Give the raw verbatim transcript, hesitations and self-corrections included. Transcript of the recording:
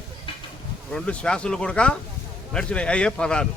రెండు శ్వాసలు కూడా నడిచినాయి. అయ్యే పదాలు.